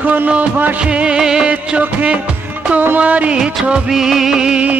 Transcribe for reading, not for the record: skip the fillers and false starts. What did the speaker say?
এখনো ভাসে চোখে তোমারই ছবি।